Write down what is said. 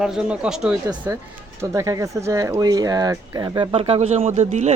জন্য কষ্ট হইতেছে। তো দেখা গেছে যে ওই পেপার কাগজের মধ্যে দিলে।